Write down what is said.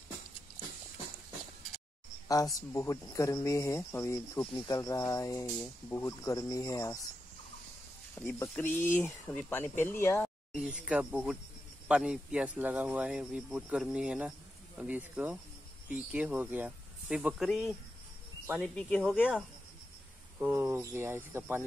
आज बहुत गर्मी है, अभी धूप निकल रहा है, ये बहुत गर्मी है आज। अभी बकरी अभी पानी पी लिया, इसका बहुत पानी प्यास लगा हुआ है, अभी बहुत गर्मी है ना, अभी इसको पी के हो गया। अभी बकरी पानी पी के हो गया, हो गया इसका पानी।